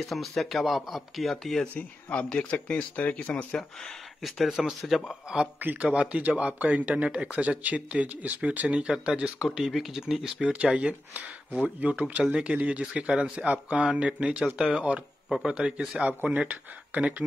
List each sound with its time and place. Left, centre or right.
0.0 s speech: centre
1.7 s speech: left
4.2 s speech: centre
5.8 s speech: right
9.5 s speech: centre
10.5 s speech: right
16.1 s speech: right